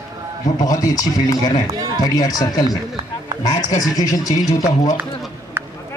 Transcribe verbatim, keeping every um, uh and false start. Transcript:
वो बहुत ही अच्छी फील्डिंग कर रहे हैं thirty yard circle में। मैच का सिचुएशन चेंज होता हुआ।